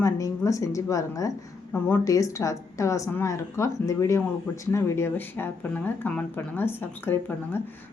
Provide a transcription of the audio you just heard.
நீங்களும் செஞ்சு பாருங்கள், ரொம்ப டேஸ்ட் அட்டகாசமாக இருக்கும். இந்த வீடியோ உங்களுக்கு பிடிச்சுன்னா வீடியோவை ஷேர் பண்ணுங்கள், கமெண்ட் பண்ணுங்கள், சப்ஸ்கிரைப் பண்ணுங்கள்.